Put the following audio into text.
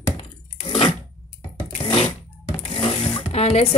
And I